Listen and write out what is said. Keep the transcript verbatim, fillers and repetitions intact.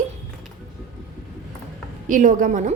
ఈలోగా మనం.